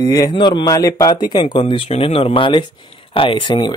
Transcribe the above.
Normal hepática en condiciones normales a ese nivel.